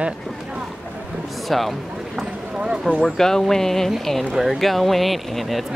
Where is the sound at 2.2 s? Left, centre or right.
Centre.